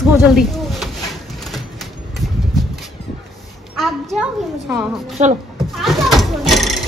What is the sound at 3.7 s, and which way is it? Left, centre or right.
A child's voice, centre.